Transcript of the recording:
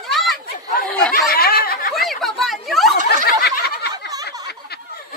Uy, baba niyo!